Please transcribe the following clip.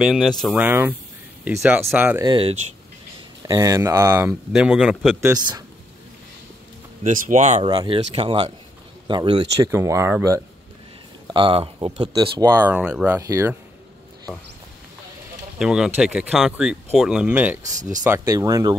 Bend this around these outside edge, and then we're going to put this wire right here. It's kind of like, not really chicken wire, but we'll put this wire on it right here. Then we're going to take a concrete Portland mix, just like they render.